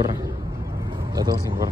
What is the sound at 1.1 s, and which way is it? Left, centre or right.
Speech, centre.